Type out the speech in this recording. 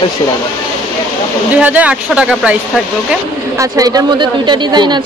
2800 টাকা। 2800 টাকা প্রাইস থাকবে। ওকে, আচ্ছা, এটার মধ্যে দুইটা ডিজাইন আছে।